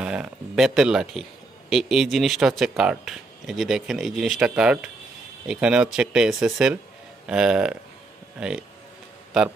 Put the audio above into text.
বেতের লাঠি। এই জিনিসটা হচ্ছে কাঠ। এই যে দেখেন, এই জিনিসটা কাঠ। এখানে হচ্ছে একটা এসএসের, তারপর।